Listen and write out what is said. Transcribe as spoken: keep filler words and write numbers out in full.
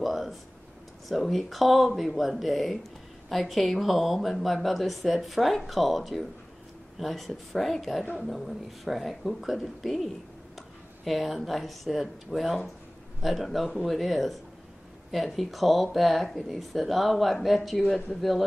Was. So he called me one day. I came home and my mother said, "Frank called you." And I said, "Frank? I don't know any Frank. Who could it be?" And I said, "Well, I don't know who it is." And he called back and he said, "Oh, I met you at the village.